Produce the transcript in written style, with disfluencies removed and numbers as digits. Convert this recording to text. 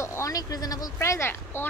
অনেক reasonable price আর।